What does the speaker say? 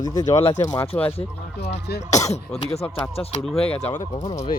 নদীতে জল আছে, মাছও আছে। ওদিকে সব চার চার শুরু হয়ে গেছে, আমাদের কখন হবে?